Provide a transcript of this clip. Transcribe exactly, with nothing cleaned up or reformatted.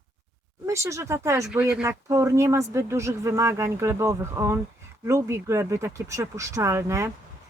Myślę, że ta też, bo jednak por nie ma zbyt dużych wymagań glebowych. On lubi gleby takie przepuszczalne.